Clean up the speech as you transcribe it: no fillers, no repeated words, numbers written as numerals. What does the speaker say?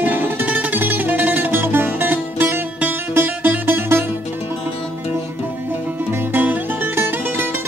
(no speech)